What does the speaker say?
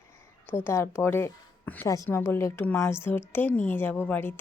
তো তারপরে কাকিমা বললো একটু মাছ ধরতে নিয়ে যাব বাড়িতে।